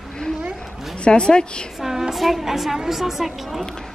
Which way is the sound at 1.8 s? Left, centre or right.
Centre.